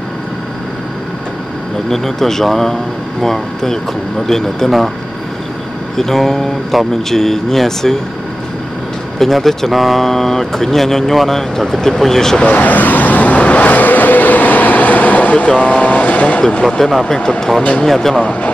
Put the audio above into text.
Lawv niaj hnub tuaj zov muag tej khoom no dig ntawm tej no, ib hnub tau me ntsis nyiaj xwb. Peb nyob teb chaws no khwv nyiaj nyuaj nyuaj na cov kwv tij phooj ywg sawv daws. Peb cov Hmoob tim Nplog teb no pheej thov thov nej nyiaj thiab los.